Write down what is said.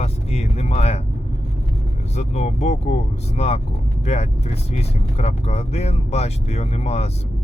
І немає з одного боку знаку 538.1. Бачите, його немає з